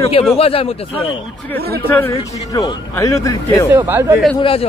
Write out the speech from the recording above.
이게 뭐가 잘못됐어요? 우측에 정차를 해주십시오. 알려드릴게요. 됐어요. 말도 안 되는 소리 하지.